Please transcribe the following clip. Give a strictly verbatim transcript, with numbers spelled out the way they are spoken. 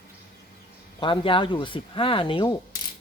ความยาวอยู่ สิบห้า นิ้ว